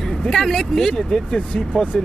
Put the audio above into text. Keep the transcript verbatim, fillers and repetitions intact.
Come, let me. Did you, did you see?